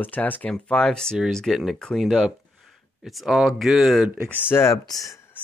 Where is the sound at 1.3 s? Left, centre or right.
Centre.